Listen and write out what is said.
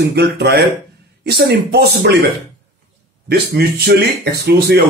Single trial is an impossible event. It is mutually exclusive.